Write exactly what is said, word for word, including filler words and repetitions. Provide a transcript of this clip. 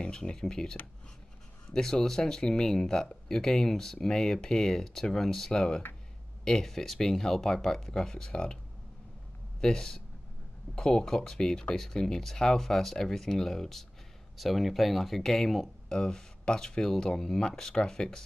On your computer. This will essentially mean that your games may appear to run slower if it's being held back by the graphics card. This core clock speed basically means how fast everything loads. So when you're playing like a game of Battlefield on max graphics,